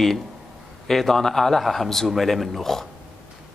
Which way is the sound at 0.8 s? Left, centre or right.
Centre.